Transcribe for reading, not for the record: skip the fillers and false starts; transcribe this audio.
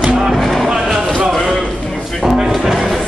Da, bravo.